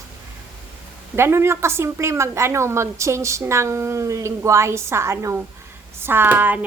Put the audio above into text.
Ganun lang kasimple mag-change ng lingwahe sa.